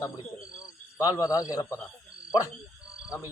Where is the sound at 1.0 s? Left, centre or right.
Left.